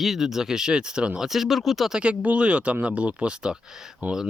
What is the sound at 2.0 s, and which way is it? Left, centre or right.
Speech, right.